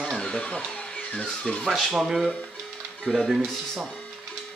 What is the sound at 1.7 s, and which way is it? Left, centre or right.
Speech, centre.